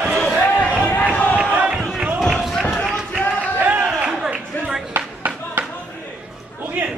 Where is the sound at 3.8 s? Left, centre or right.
Centre.